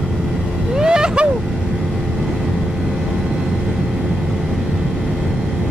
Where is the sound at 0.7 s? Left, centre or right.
Centre.